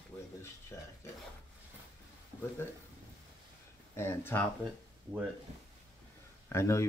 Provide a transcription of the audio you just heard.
Wear this jacket with it and top it with, I know you.